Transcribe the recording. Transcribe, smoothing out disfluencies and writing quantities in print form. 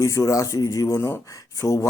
রাশির জীবনও সৌভাগ্য।